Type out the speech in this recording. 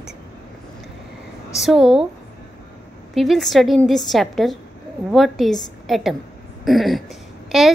So we will study in this chapter what is atom. As